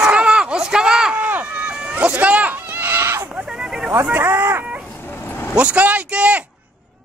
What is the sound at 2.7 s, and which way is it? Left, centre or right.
Goat, right.